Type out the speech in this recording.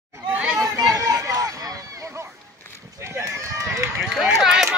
Good try.